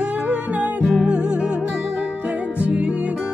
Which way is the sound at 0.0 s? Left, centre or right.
Right.